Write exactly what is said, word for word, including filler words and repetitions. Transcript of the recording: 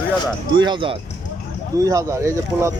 দুই হাজার, দুই হাজার। এই যে পোলা।